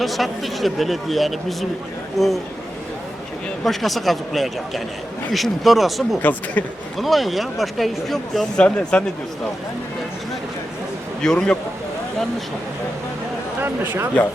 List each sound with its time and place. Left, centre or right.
0.0 s a man's voice: centre
3.6 s a man's voice: centre
6.2 s speech: left
7.0 s a man's voice: centre
8.5 s speech: centre
11.2 s speech: centre
13.6 s speech: right